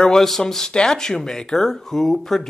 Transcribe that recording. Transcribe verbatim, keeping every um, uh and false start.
There was some statue maker who produced